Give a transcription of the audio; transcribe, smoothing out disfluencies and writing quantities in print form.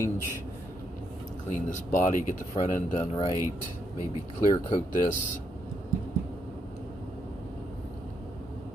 Clean this body, get the front end done right, maybe clear coat this.